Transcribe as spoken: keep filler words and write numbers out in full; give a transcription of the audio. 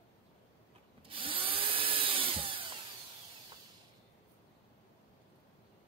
(no speech)